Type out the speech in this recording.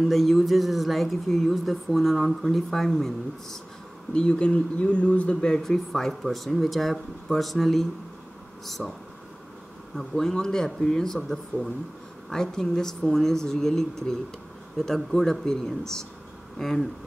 And the uses is like if you use the phone around 25 minutes, you lose the battery 5%, which I personally saw. Now going on the appearance of the phone, I think this phone is really great with a good appearance, and